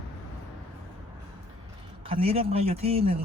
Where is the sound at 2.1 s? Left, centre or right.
Centre.